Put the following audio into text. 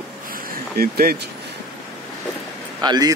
Entende? Ali.